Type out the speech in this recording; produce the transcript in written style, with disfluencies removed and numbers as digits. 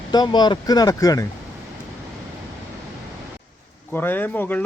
മൊത്തം വർക്ക് നടക്കുകയാണ്. കുറേ മുകളിൽ.